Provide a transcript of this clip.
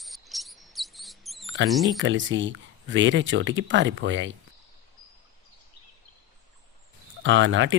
అన్నీ కలిసి వేరే చోటికి పారిపోయాయి. ఆనాటి.